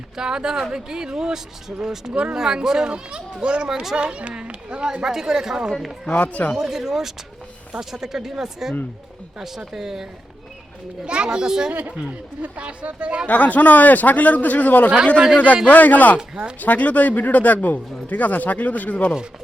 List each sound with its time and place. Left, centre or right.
0.2 s speech: centre
5.0 s speech: centre
6.1 s a man's voice: left
6.6 s speech: centre
11.0 s speech: right
11.7 s speech: right
13.2 s a man's voice: left